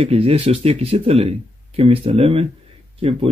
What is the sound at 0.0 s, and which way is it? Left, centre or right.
Speech, right.